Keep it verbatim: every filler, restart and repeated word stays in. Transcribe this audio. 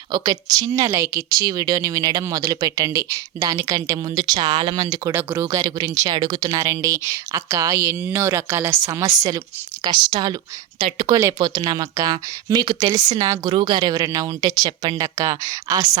ఒక చిన్న లైక్ ఇచ్చి వీడియోని వినడం మొదలు పెట్టండి. దానికంటే ముందు చాలామంది కూడా గురువుగారి గురించి అడుగుతున్నారండి. అక్క, ఎన్నో రకాల సమస్యలు, కష్టాలు తట్టుకోలేకపోతున్నామక్క, మీకు తెలిసిన గురువుగారు ఎవరన్నా ఉంటే చెప్పండి అక్క. ఆ.